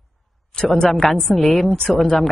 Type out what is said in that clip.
Zu unserem ganzen Leben, zu unserem